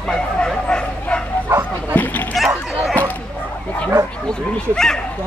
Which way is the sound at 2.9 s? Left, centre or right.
Centre.